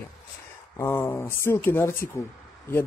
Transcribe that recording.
Ссылки на артикул я